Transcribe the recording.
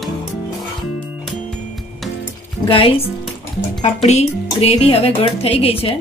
Guys, આપણી gravy હવે ઘટ થઈ ગઈ છે.